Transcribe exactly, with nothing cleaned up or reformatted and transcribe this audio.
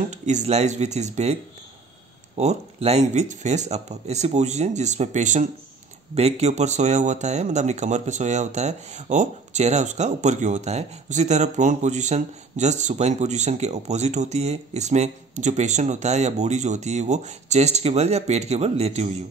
Is lies with his back और lying with face up. ऐसी position जिसमें patient back के ऊपर सोया हुआ होता है, मतलब अपनी कमर पे सोया होता है और चेहरा उसका ऊपर की होता है। उसी तरह prone position just supine position के अपोजिट होती है। इसमें जो पेशेंट होता है या बॉडी जो होती है वो चेस्ट के बल या पेट के बल लेटी हुई हो।